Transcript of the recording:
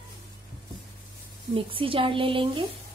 Mixie jar ले लेंगे।